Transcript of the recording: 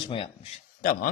Yapmış. Devam.